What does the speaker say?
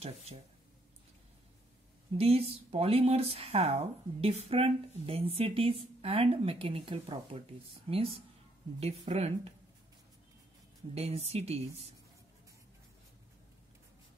Structure. These polymers have different densities and mechanical properties, means different densities.